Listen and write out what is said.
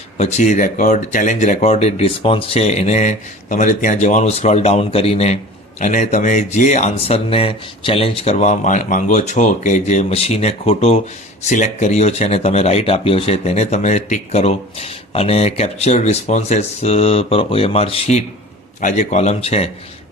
પછી challenge recorded response છે, એને તમારે ત્યાં જવાનું સ્ક્રોલ ડાઉન કરીને અને તમે જે આન્સરને ચેલેન્જ કરવા માંગો છો કે જે મશીને ખોટો સિલેક્ટ કર્યો છે અને તમે રાઈટ આપ્યો છે, તેને તમે ટિક કરો. અને કેપ્ચર રિસ્પોન્સીસ પર OMR sheet, આ જે કોલમ છે.